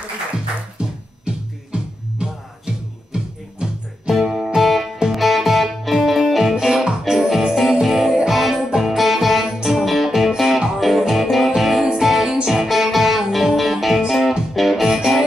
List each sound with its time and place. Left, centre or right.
0.7 s music: right
4.1 s music: centre